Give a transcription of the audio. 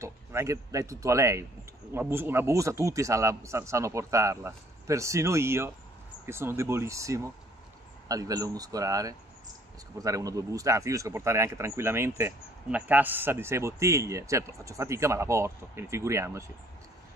Non è che dai tutto a lei, una busta tutti sanno portarla, persino io, che sono debolissimo a livello muscolare, riesco a portare una o due buste, anzi io riesco a portare anche tranquillamente una cassa di 6 bottiglie, certo faccio fatica ma la porto, quindi figuriamoci.